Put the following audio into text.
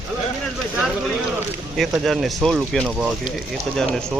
1016 રૂપિયાનો ભાવ થયો છે, 1016.